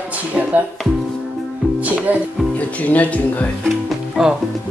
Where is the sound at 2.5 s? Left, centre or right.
Left.